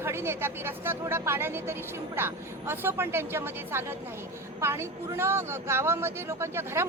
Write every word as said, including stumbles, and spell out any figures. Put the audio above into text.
खडीने तापी रस्ता थोडा पाण्याने तरी शिंपडा, असं पण त्यांच्यामध्ये चालत नाही. पाणी पूर्ण गावामध्ये लोकांच्या घरा.